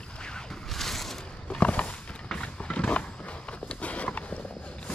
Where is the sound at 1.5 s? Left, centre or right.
Left.